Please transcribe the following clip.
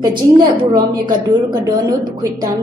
Ka jingleh burom ïa ka dur ka dohnud bakhuid tam.